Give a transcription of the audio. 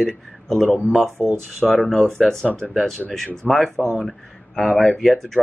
A little muffled, so I don't know if that's something that's an issue with my phone. I have yet to drop.